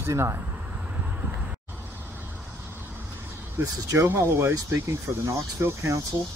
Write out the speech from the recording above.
Night. This is Joe Holloway speaking for the Knoxville Council